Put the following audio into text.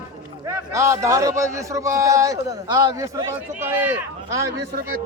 हा, 10 रुपये, 20 रुपये. हा, 20 रुपये चुक आहे. हा, 20 रुपये.